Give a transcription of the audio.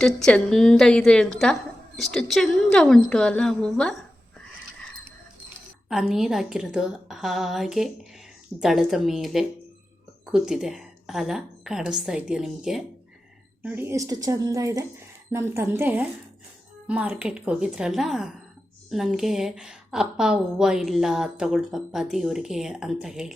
ಎಷ್ಟು ಚೆಂದಾಗಿದೆ ಅಂತ, ಎಷ್ಟು ಚೆಂದ ಉಂಟು ಅಲ್ಲ ಹೂವು. ಆ ನೀರು ಹಾಕಿರೋದು ಹಾಗೆ ದಳದ ಮೇಲೆ ಕೂತಿದೆ ಅಲ್ಲ, ಕಾಣಿಸ್ತಾ ಇದೆಯಾ ನಿಮಗೆ? ನೋಡಿ ಎಷ್ಟು ಚೆಂದ ಇದೆ. ನಮ್ಮ ತಂದೆ ಮಾರ್ಕೆಟ್ಗೆ ಹೋಗಿದ್ರಲ್ಲ, ನನಗೆ ಅಪ್ಪ ಹೂವು ಇಲ್ಲ ತಗೊಂಡು ಬಪ್ಪ ದೇವರಿಗೆ ಅಂತ ಹೇಳಿ.